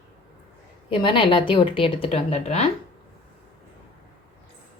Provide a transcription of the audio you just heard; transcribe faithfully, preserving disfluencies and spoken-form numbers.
இது மாதிரி நான் எல்லாத்தையும் உருட்டி எடுத்துகிட்டு வந்துடுறேன்.